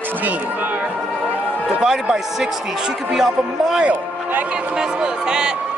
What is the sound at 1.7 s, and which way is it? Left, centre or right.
Speech, centre.